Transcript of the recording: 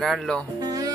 Superarlo.